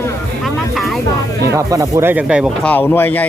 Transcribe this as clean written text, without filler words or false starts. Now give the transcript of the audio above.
เอามาขายบ่ นี่ครับ คันผู้ใดอยากได้บักพร้าวหน่วยใหญ่